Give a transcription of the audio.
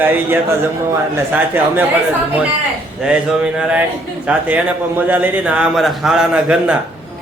આવી ગયા હતા જમવા, એટલે સાથે અમે પણ જય સ્વામિનારાયણ. સાથે એને પણ મજા લઈ ને આ અમારા શાળાના ઘરના.